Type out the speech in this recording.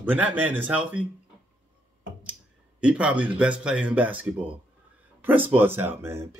When that man is healthy, he probably the best player in basketball. Press Sports out, man.